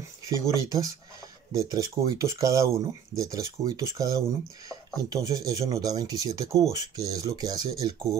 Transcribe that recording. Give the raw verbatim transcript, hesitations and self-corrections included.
Figuritas de tres cubitos cada uno, de tres cubitos cada uno. Entonces eso nos da veintisiete cubos, que es lo que hace el cubo.